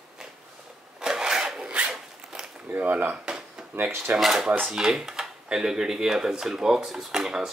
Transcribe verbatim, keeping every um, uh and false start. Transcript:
ये वाला। नेक्स्ट है हमारे पास ये हेलो किटी के पेंसिल बॉक्स, इसको यहाँ से।